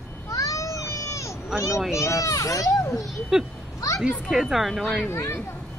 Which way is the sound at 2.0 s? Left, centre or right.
Left.